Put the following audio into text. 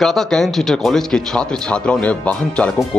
Krata cantt inter college के छात्र छात्राओं ने वाहन चालकों को।